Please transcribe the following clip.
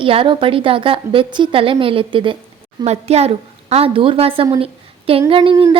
ಯಾರೋ ಬಡಿದಾಗ ಬೆಚ್ಚಿ ತಲೆ ಮೇಲೆತ್ತಿದೆ. ಮತ್ಯಾರು, ಆ ದೂರ್ವಾಸ ಮುನಿ. ಕೆಂಗಣ್ಣಿನಿಂದ.